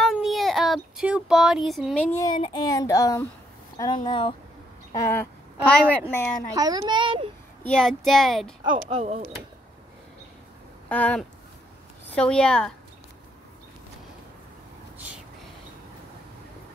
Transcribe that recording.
The two bodies, Minion and, I don't know, Pirate Man. Pirate Man? Yeah, dead. Oh. So yeah.